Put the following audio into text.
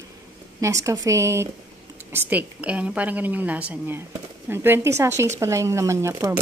Nescafe stick. Ayan, yung parang ganun yung lasa niya. And 20 sachets pala yung laman niya per